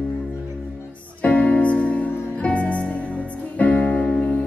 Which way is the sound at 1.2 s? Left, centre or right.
Left.